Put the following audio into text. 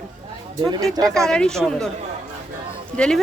প্রত্যেকটা কালারই সুন্দর। ডেলিভারি।